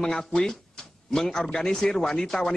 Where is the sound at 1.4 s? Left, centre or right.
Centre.